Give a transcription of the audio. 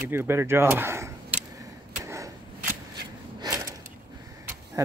You do a better job.